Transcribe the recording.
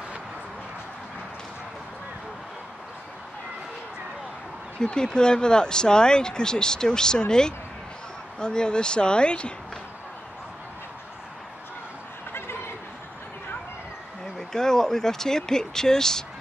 A few people over that side because it's still sunny on the other side. There we go, what we got here, pictures.